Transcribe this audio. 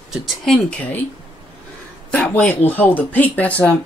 to 10k. That way it will hold the peak better